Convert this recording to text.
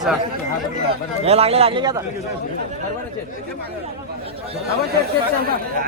हे लागले लागले की आता.